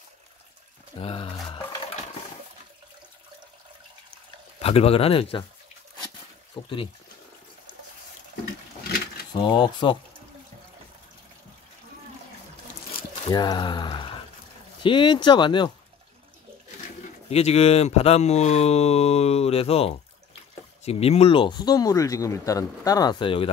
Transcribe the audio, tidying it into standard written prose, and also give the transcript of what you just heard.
아, 바글바글하네요, 진짜. 쏙들이 쏙쏙. 이야, 진짜 많네요. 이게 지금 바닷물에서 지금 민물로 수돗물을 지금 일단은 따라놨어요. 여기다.